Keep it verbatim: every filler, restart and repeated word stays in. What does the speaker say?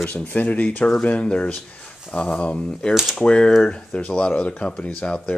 There's Infinity Turbine, there's um, Air Squared, there's a lot of other companies out there.